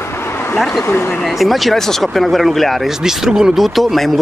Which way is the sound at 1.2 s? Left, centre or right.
Centre.